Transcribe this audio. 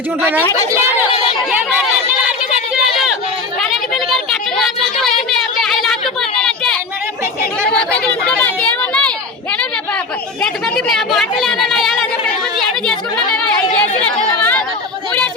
పట్టించుకుంటలేదా? ఏం మాట్లాడుతున్నారు? వాడికి పట్టించుకోలేదు. కరెంటు బిల్లు కానీ కట్టడం రావట్లేదు. ఆయన లాక్కుపోతున్నాడంటే. ఒక్కొక్కరు ఇంట్లో మాకేమున్నాయి? ఏమన్నా పెద్ద పెద్ద బాటిల్ ఏమైనా ఉన్నాయా? లేదా పెద్ద పెద్ద ఏమైనా చేసుకుంటున్నామా? అవి చేసి పెట్టుకున్నామా? మూడేసి.